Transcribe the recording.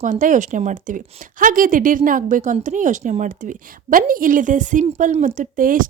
ಅಂತ ಯೋಚನೆ ಮಾಡ್ತೀವಿ. ಹಾಗೆ ದಿಢೀರ್ನೆ ಆಗಬೇಕು ಅಂತಲೂ ಯೋಚನೆ ಮಾಡ್ತೀವಿ. ಬನ್ನಿ, ಇಲ್ಲಿದೆ ಸಿಂಪಲ್ ಮತ್ತು ಟೇಸ್ಟ್.